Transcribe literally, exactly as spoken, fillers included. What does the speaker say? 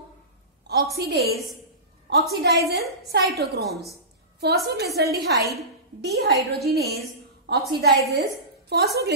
Oxidase oxidizes cytochromes. Phosphoglyceraldehyde dehydrogenase oxidizes phosphoglyceraldehyde.